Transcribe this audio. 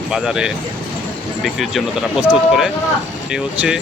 বাজারে বিক্রির জন্য তারা প্রস্তুত করে। এই হচ্ছে।